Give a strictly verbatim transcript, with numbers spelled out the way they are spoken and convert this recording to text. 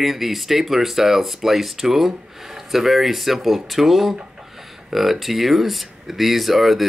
The stapler style splice tool. It's a very simple tool uh, to use. These are the